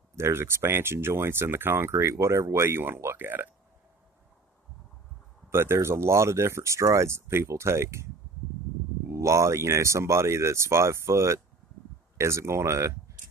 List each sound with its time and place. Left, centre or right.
0.1 s speech: right
5.5 s speech: right
9.1 s speech: right